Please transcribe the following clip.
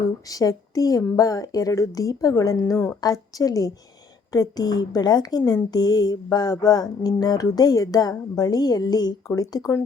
ಶಕ್ತಿ ಎಂಬ ಎರಡು ದೀಪಗಳನ್ನು ಹಚ್ಚಲಿ. ಪ್ರತಿ ಬೆಳಕಿನಂತೆಯೇ ಬಾಬಾ ನಿನ್ನ ಹೃದಯದ ಬಳಿಯಲ್ಲಿ ಕುಳಿತುಕೊಂಡು.